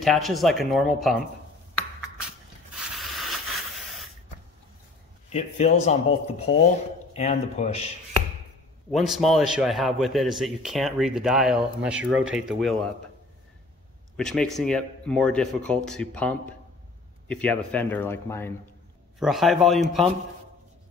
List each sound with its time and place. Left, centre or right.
0.0 s a man's voice: centre
2.2 s a sound: centre
5.3 s a man's voice: left
8.9 s a man's voice: centre
14.1 s a man's voice: centre